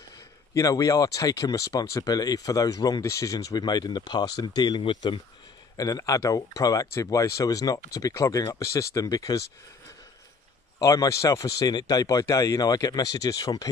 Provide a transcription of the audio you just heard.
You know, we are taking responsibility for those wrong decisions we've made in the past and dealing with them in an adult, proactive way, so as not to be clogging up the system, because I myself have seen it day by day. You know, I get messages from